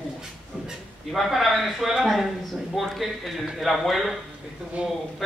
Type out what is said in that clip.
Cuba. Sí. Y vas para Venezuela, Para Venezuela. Porque el abuelo estuvo